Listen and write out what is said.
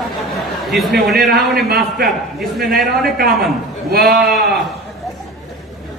जिसमें उन्हें रहा उन्हें मास्टर, जिसमें नहीं रहा उन्हें कामन। वाह।